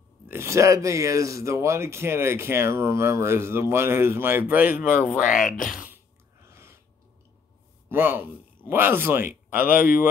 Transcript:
The sad thing is, the one kid I can't remember is the one who's my Facebook friend. Well, Wesley, I love you,